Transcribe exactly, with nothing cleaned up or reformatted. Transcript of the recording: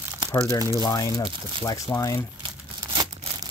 Part of their new line of the Flex line.